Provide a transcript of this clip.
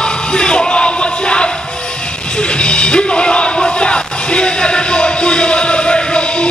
We gon' hard watch out. We gon' hard watch out. He is never going to you.